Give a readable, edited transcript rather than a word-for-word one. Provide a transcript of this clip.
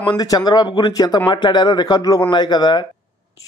మంది చంద్రబాబు గురించి ఎంత మాట్లాడారో రికార్డులు ఉన్నాయి కదా.